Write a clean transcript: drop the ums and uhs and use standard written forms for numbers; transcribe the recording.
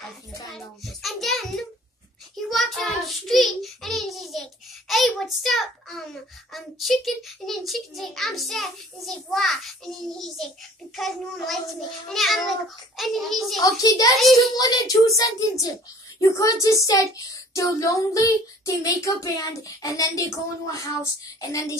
I think I know this. And then he walks down the street, and then he's like, "Hey, what's up? I'm Chicken." And then Chicken's like, "I'm sad." And he's like, "Why?" And then he's like, "Because no one likes me." And then I'm like, and then he's like, Okay, that's more than two sentences. You could have just said they're lonely, they make a band, and then they go into a house, and then they